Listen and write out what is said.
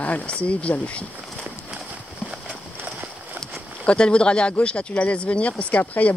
Voilà, c'est bien les filles. Quand elle voudra aller à gauche, là, tu la laisses venir parce qu'après, il y a